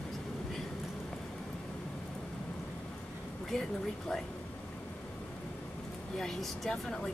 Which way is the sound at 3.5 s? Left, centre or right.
Centre.